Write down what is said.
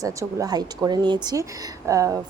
আছে ওগুলো হাইড করে নিয়েছি।